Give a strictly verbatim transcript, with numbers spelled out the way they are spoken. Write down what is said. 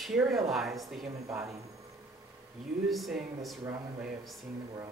Materialize the human body using this Roman way of seeing the world.